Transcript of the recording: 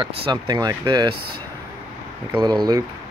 Something like this, make a little loop.